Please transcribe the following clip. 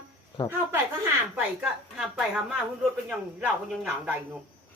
ครับ เฮาไปก็ห้ามไปก็ห้ามไปห้ามมาหุ่นรถก็ยังเราก็ยังหยางใดเนาะ